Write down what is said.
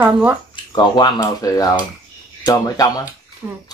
Thơm quá. Còn của anh thì tôm ở trong á. Ừ.